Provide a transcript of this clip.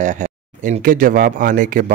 है। इनके जवाब आने के बाद।